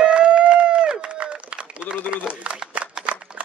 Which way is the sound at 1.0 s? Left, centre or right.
Right.